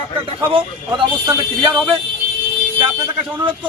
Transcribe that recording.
দেখাবো, আমাদের অবস্থানটা ক্লিয়ার হবে। আপনাদের কাছে অনুরোধ।